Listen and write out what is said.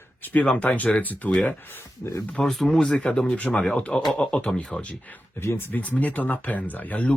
Śpiewam, tańczę, recytuję. Po prostu muzyka do mnie przemawia. O to mi chodzi. Więc mnie to napędza. Ja lubię.